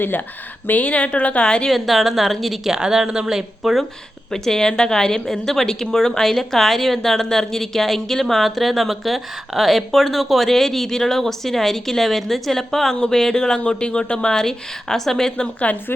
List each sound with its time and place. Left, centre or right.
0.0 s speech: left; by 1.7 s centre
1.7 s speech: centre
2.7 s speech: centre
3.6 s speech: centre
4.3 s a woman's voice: centre
15.7 s speech: left